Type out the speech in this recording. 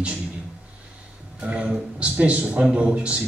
Omicidi. Spesso quando si